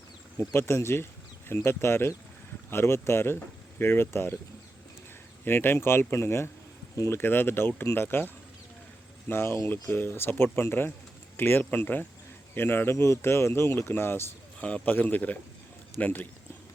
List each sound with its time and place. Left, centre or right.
0.3 s speech: left
5.5 s speech: left
9.3 s speech: left
14.6 s speech: centre